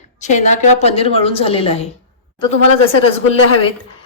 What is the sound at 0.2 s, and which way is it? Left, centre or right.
A woman's voice, left.